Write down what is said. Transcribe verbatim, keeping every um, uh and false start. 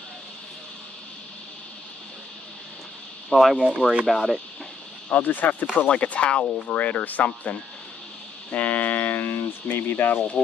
Well, I won't worry about it. I'll just have to put like a towel over it or something. And maybe that'll hold.